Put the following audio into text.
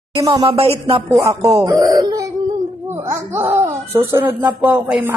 Mo, mabait na po ako. Mabait na po ako. Susunod na po ako kay